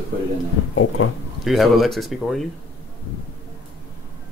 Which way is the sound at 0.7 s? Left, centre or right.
Left.